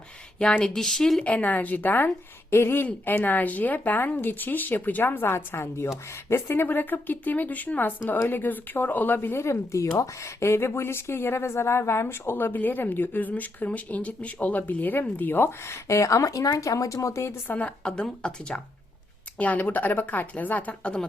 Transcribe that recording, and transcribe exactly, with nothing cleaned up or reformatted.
Yani dişil enerjiden eril enerjiye ben geçiş yapacağım zaten diyor. Ve seni bırakıp gittiğimi düşünme, aslında öyle gözüküyor olabilirim diyor. E, ve bu ilişkiye yara ve zarar vermiş olabilirim diyor. Üzmüş, kırmış, incitmiş olabilirim diyor. E, ama inan ki amacım o değildi, sana adım atacağım. Yani burada araba kartıyla zaten adım